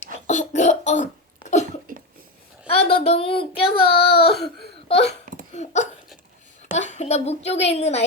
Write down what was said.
아, 나 너무 웃겨서. 아, 나 목 쪽에 있는